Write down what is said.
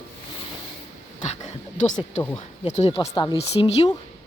Так, досить того. Я туди поставлю і сім'ю.